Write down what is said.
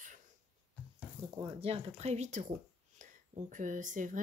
Donc on va dire à peu près 8 euros. Donc c'est vraiment.